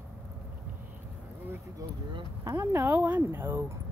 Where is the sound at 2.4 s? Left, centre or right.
Right.